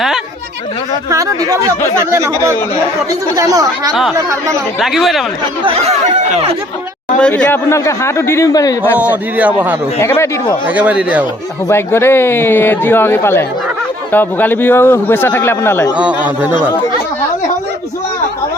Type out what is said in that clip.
হা? হাঁহটো দিব লাগিব, পইচা দিলে নহ'ব, প্ৰতিযোগিতা ন, হাঁহটো দিলে ভাল পাম আৰু। লাগিবই তাৰমানে। এতিয়া আপোনালোকে হাঁহটো দি দিম বুলি ভাবিছে? দি দিয়া হ'ব হাঁহটো। একেবাৰে দি দিব? একেবাৰে দি দিয়া হ'ব। সৌভাগ্য দেই, যি পালে। তো ভোগালী বিহুৰ শুভেচ্ছা থাকিলে আপোনালৈ। অঁ, ধন্যবাদ।